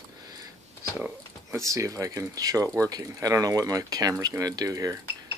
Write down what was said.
So let's see if I can show it working. I don't know what my camera's going to do here.